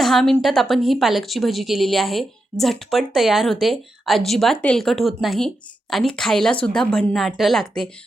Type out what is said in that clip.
10 मिनिटात आपण ही पालकची भजी केलेली आहे. झटपट तयार होते, अजिबात तेलकट होत नाही आणि खायलासुद्धा भन्नाट लागते.